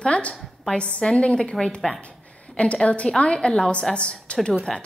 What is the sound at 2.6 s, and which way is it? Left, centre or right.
A woman's voice, left.